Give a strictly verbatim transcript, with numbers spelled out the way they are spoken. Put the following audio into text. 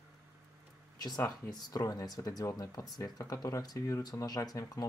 В часах есть встроенная светодиодная подсветка, которая активируется нажатием кнопки.